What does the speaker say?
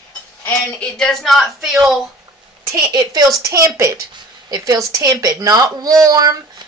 And it does not feel, it feels tepid. It feels tepid, not warm.